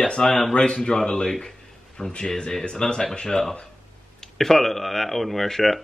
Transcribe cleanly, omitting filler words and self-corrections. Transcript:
Yes, I am racing driver Luke from Cheers Ears, and then I take my shirt off. If I look like that, I wouldn't wear a shirt.